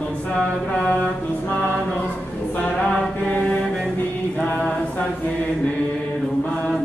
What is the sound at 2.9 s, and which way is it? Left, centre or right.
Mantra, left.